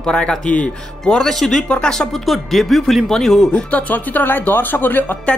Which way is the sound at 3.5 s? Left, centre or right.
Left.